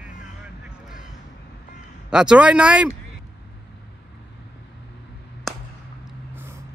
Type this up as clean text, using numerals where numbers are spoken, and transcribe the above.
That's all right, Naeem.